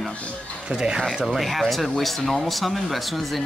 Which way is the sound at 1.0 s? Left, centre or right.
Centre.